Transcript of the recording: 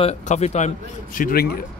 Coffee time, she drink.